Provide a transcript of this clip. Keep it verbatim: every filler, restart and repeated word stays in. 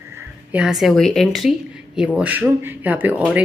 यहाँ से हो गई एंट्री, ये वॉशरूम, यहाँ पे ऑरेंज।